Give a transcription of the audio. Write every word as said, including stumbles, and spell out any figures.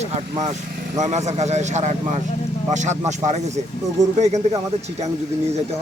আট মাস, নয় মাসের কাছে, সাড়ে আট মাস বা সাত মাস পারে গেছে, ওই গরুটা এখান থেকে আমাদের চিটাগং যদি নিয়ে যেতে হয়।